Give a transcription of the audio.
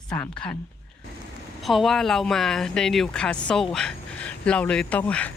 3 คัน เพราะว่าเรามาในนิวคาสเซิล เราเลยต้อง